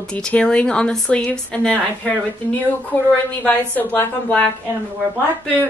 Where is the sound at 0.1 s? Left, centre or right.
Centre.